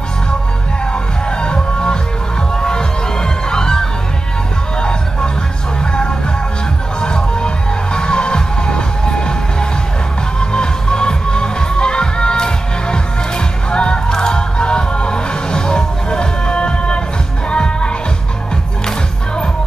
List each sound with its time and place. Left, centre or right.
1.4 s music: left
7.0 s music: left